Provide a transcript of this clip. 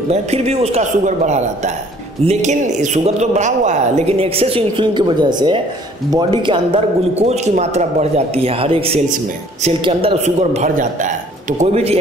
में, फिर भी उसका शुगर बढ़ा रहता है। लेकिन शुगर तो बढ़ा हुआ है, लेकिन एक्सेस इंसुलिन की वजह से बॉडी के अंदर ग्लूकोज की मात्रा बढ़ जाती है। हर एक सेल्स में, सेल के अंदर शुगर भर जाता है। तो कोई भी